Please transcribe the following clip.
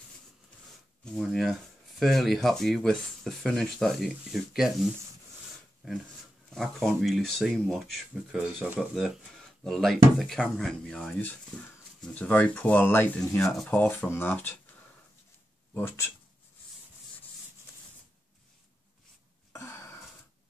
When you're fairly happy with the finish that you're getting, and I can't really see much because I've got the light of the camera in my eyes. And it's a very poor light in here apart from that, but